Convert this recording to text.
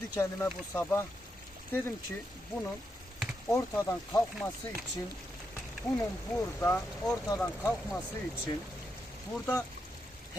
Kendime bu sabah dedim ki bunun ortadan kalkması için, bunun burada ortadan kalkması için burada.